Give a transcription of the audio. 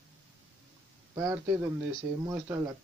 Parte donde se muestra la